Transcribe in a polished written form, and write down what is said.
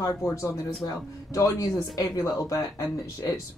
Cardboards on there as well. Dawn uses every little bit and it's